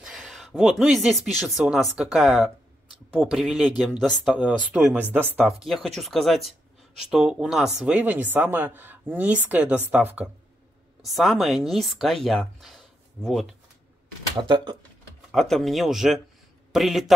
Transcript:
Вот, ну и здесь пишется у нас, какая по привилегиям стоимость доставки. Я хочу сказать, что у нас в Эйвоне самая низкая доставка. Самая низкая. Вот. Это мне уже прилетает.